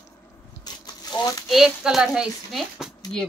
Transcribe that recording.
और एक कलर है इसमें ये।